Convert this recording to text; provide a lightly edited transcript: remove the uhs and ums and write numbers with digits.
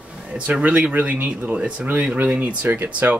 It's a really, really neat little, it's a really, really neat circuit. So.